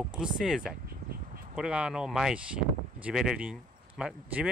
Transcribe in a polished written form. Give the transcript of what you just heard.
抑制剤、これがマイシン、ジベレリン、ジベ